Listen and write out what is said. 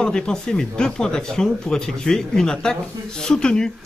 Dépenser mes 2 points d'action pour effectuer une attaque soutenue.